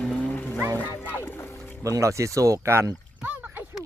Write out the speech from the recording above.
พี่น้อง เบิ่งเราสิโซกัน